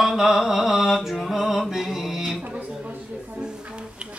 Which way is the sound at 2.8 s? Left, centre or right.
Right.